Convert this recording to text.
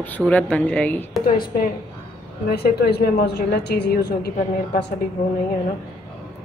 खूबसूरत बन जाएगी। तो इसमें वैसे तो इसमें मोज़रेला चीज़ यूज़ होगी, पर मेरे पास अभी वो नहीं है ना।